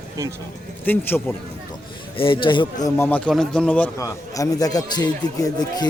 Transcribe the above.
300 পর্যন্ত। যাই হোক, মামাকে অনেক ধন্যবাদ। আমি দেখাচ্ছি এইদিকে দেখি।